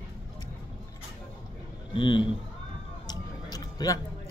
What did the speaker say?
Yeah.